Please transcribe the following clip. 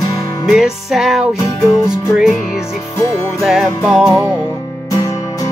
Miss how he goes crazy for that ball.